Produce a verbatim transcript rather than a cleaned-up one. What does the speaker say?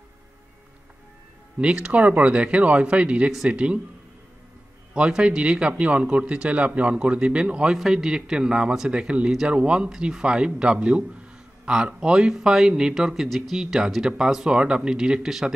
Next করার পরে দেখেন WiFi direct setting, WiFi direct আপনি অন করতে চাইলে আপনি অন করে দিবেন। ওয়াইফাই ডিরেক্টের নাম আছে দেখেন laser one three five W. আর ওয়াইফাই নেটওয়ার্কের যে কিটা, যেটা পাসওয়ার্ড আপনি ডিরেক্টের সাথে।